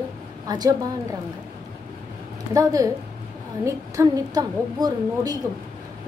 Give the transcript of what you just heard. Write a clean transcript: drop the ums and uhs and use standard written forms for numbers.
அஜபான்றாங்க. அதாவது நித்தம் நித்தம் ஒவ்வொரு நொடியும்.